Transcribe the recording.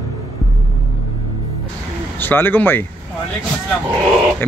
अस्सलाम भाई। वालेकुम अस्सलाम।